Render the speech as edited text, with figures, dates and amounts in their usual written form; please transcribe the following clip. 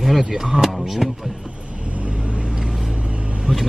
Ne radi, aha, ručno upaljeno. Hoće.